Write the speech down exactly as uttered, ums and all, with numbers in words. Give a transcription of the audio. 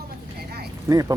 นี่ประ